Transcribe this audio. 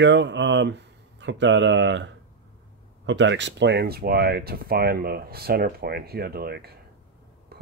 Go. Hope that explains why to find the center point he had to like